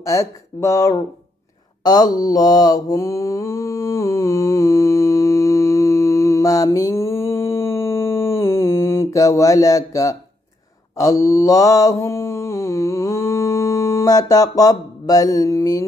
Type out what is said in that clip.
আকবার, আল্লাহুম্মা মিনকা ওয়া লাকা, আল্লাহুম্মা তাকাব্বাল।